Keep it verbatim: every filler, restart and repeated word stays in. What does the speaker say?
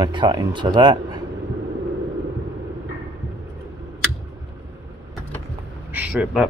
Cut into that. Strip that.